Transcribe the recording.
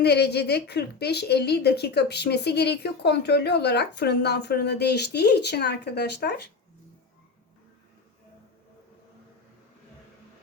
Derecede 45-50 dakika pişmesi gerekiyor. Kontrollü olarak fırından fırına değiştiği için arkadaşlar.